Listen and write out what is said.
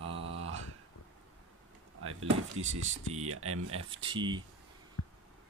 I believe this is the MFT.